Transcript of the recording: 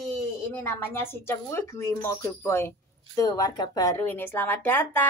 Ini namanya si Cengwi Guimo Boy. Tuh warga baru ini, selamat datang.